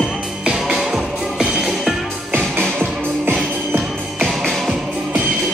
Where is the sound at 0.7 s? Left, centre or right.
Centre.